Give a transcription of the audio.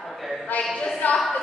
Okay. Like just off the